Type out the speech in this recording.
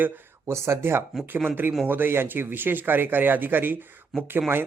व सध्या मुख्यमंत्री महोदय यांचे विशेष कार्यकारी अधिकारी मुख्य.